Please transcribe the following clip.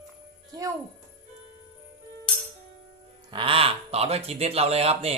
เจียว ต่อด้วยทีเด็ดเราเลยครับนี่